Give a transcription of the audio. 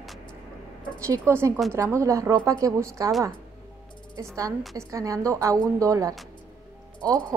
Chicos, encontramos la ropa que buscaba. Están escaneando a $1. Ojo.